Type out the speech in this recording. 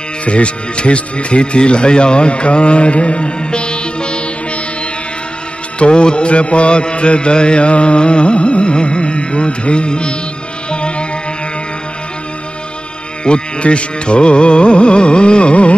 ಸೃಷ್ಟಿಸ್ಥಿತಿಲಯಾಕಾರ ಸ್ತೋತ್ರಪಾತ್ರದಯಾ ಬುಧೇ ಉತ್ತಿಷ್ಠೋ.